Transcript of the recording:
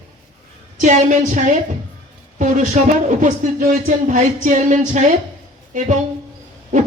Chairman সাহেব পৌরসভার উপস্থিত রয়েছেন, ভাইস চেয়ারম্যান সাহেব এবং।